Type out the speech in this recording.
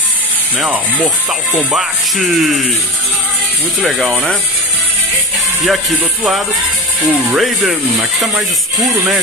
Né, ó, Mortal Kombat. Muito legal, né? E aqui do outro lado, o Raiden. Aqui tá mais escuro, né?